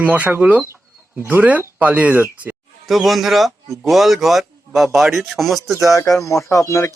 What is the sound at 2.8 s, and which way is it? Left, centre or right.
Speech, centre.